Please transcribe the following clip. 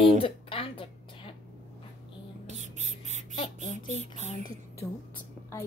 I anti-content don't. I.